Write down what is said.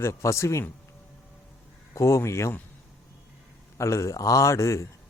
பசுவின் கோமியம் அல்லது ஆடு.